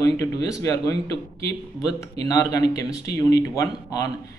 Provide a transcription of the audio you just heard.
Going to do is we are going to keep with inorganic chemistry unit 1 on.